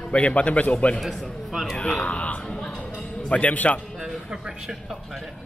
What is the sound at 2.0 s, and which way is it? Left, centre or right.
Speech, left.